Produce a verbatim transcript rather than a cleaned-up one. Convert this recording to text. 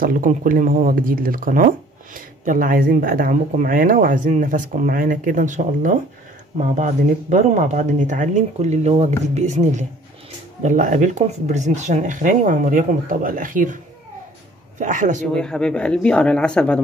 لكم كل ما هو جديد للقناة. يلا عايزين بقى دعمكم معانا وعايزين نفسكم معانا كده ان شاء الله، مع بعض نكبر ومع بعض نتعلم كل اللي هو جديد بإذن الله. يلا اقابلكم في ال presentation الاخراني وأنا مورياكم الطبق الأخير في أحلى صوره يا حبايب قلبي. قرع العسل بعد.